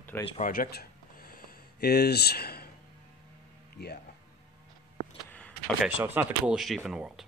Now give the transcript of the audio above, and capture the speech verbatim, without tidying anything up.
Today's project is, yeah. Okay, so it's not the coolest Jeep in the world.